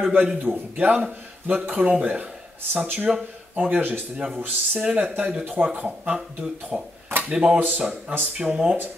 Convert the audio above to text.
Le bas du dos, on garde notre creux lombaire. Ceinture engagée, c'est-à-dire vous serrez la taille de 3 crans. 1, 2, 3. Les bras au sol. Inspire, on monte.